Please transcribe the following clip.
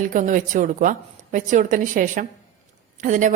ഒന്ന് വെച്ച് കൊടുക്കുക. വെച്ച് കൊടുത്തതിന് ശേഷം അതിന്റെ